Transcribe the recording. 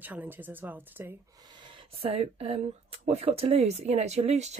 Challenges as well to do. So what have you got to lose? You know, it's your loose.